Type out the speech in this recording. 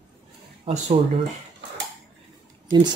a solder.